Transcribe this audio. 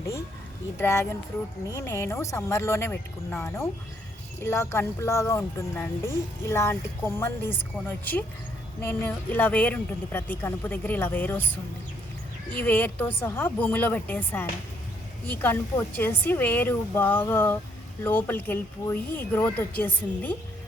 ఈ డ్రాగన్ ఫ్రూట్ని నేను సమ్మర్లోనే పెట్టుకున్నాను. ఇలా కనుపులాగా ఉంటుందండి. ఇలాంటి కొమ్మని తీసుకొని వచ్చి నేను ఇలా వేరు ఉంటుంది, ప్రతి కనుపు దగ్గర ఇలా వేరు వస్తుంది. ఈ వేరుతో సహా భూమిలో పెట్టేశాను. ఈ కనుపు వచ్చేసి వేరు బాగా లోపలికి వెళ్ళిపోయి గ్రోత్ వచ్చేసింది.